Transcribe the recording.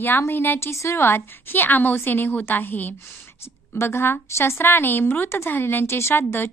या महिन्याची सुरुवात ही अमावस्येने होत आहे. बघा, शस्त्राने मृत झालेल्यांचे श्राद्ध.